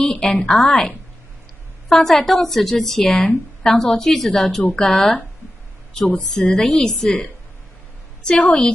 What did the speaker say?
And I 放在动词之前，当做句子的主格、主词的意思。最后一。